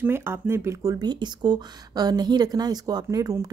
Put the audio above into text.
में आपने बिल्कुल भी इसको नहीं रखना, इसको आपने रूम।